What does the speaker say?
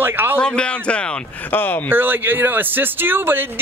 From downtown. Or like, you know, assist you, but it